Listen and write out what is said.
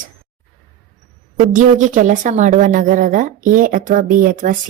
ಉದ್ಯೋಗಿ ಕೆಲಸ ಮಾಡುವ ನಗರದ ಎ ಅಥವಾ ಬಿ ಅಥವಾ ಸಿ.